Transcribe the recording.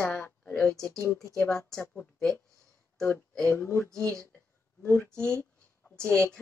ওই যে ডিম থেকে বাচ্চা ফুটবে। তো মুরগি যে।